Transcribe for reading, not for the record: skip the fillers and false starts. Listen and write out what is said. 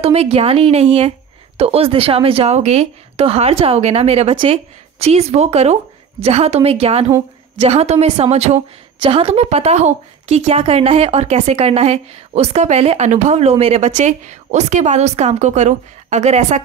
तुम्हें ज्ञान ही नहीं है तो उस दिशा में जाओगे तो हार जाओगे ना मेरे बच्चे। चीज़ वो करो जहाँ तुम्हें ज्ञान हो, जहाँ तुम्हें समझ हो, जहाँ तुम्हें पता हो कि क्या करना है और कैसे करना है। उसका पहले अनुभव लो मेरे बच्चे, उसके बाद उस काम को करो। अगर ऐसा